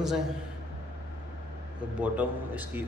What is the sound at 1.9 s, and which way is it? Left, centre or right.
Speech, centre.